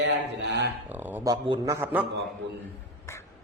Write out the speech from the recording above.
งสินะ อ๋อ บอกบุญเนาะครับเนาะ บอกบุญ